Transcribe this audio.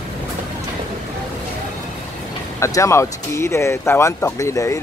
啊，这嘛有一支彼个台湾独立的彼。